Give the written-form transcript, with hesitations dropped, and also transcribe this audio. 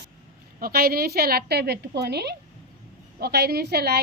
ఒక 5 నిమిషాలు అట్టే పెట్టుకొని ఒక 5 నిమిషాలు.